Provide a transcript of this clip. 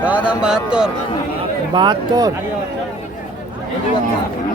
দাম 72। 72।